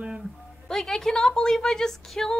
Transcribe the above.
Like, I cannot believe I just killed.